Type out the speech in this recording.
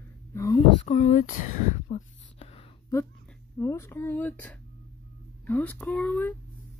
No, Scarlet. No, Scarlet. No, Scarlet.